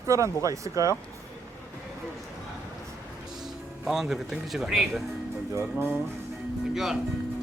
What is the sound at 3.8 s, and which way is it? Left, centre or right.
Speech, centre.